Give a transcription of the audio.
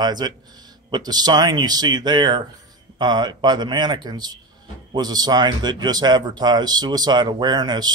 It, but the sign you see there by the mannequins was a sign that just advertised suicide awareness.